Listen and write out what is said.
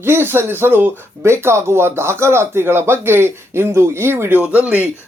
ಅರ್ಜಿ ಸಲ್ಲಿಸಲು ಬೇಕಾಗುವ ದಾಖಲಾತಿಗಳ ಬಗ್ಗೆ ಇಂದು ಈ ವಿಡಿಯೋದಲ್ಲಿ.